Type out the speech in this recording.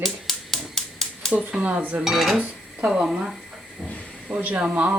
Sosunu hazırlıyoruz. Tavamı ocağıma.